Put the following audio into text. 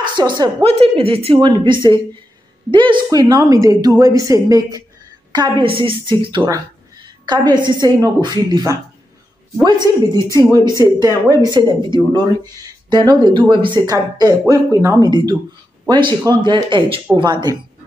Ask yourself, wetin be the thing wey e be say this Queen Naomi dey do wey be say make Kabiyesi stick to am? Kabiyesi say e no go fit leave am. Wetin be the thing wey be say dem be the Olori, dem no dey do wey be say wey Queen Naomi dey do when she come get edge over them?